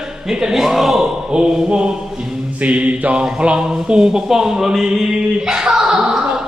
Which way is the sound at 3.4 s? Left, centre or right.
Right.